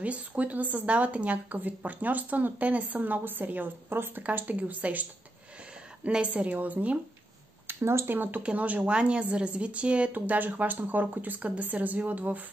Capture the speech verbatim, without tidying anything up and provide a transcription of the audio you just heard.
С които да създавате някакъв вид партньорства, но те не са много сериозни. Просто така ще ги усещате. Несериозни. Но ще има тук едно желание за развитие. Тук даже хващам хора, които искат да се развиват в